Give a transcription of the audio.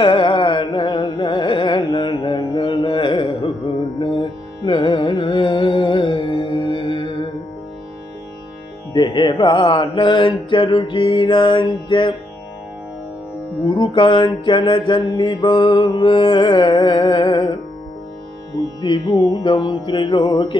देवानाञ्च ऋषीणाञ्च गुरुकाञ्चन सन्निभं बुद्धिभूतं त्रिलोके।